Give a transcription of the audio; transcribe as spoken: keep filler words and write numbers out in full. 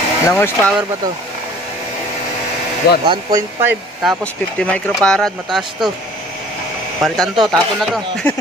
Ilang horsepower ba to? one point five. Tapos fifty microfarad. Mataas to. Palitan to. Tapon na to.